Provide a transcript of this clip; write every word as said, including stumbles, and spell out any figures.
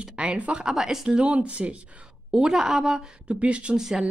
Einfach, aber es lohnt sich. Oder aber du bist schon sehr